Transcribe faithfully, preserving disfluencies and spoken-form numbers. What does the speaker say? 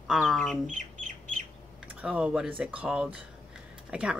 Um, oh, what is it called? I can't